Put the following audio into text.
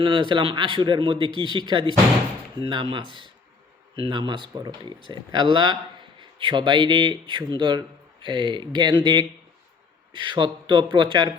সাল্লাম আশুরের মধ্যে কি শিক্ষা দিচ্ছে? নামাজ, নামাজ পড়ো, ঠিক আছে। আল্লাহ সবাইরে সুন্দর জ্ঞান দিক, সত্য প্রচার।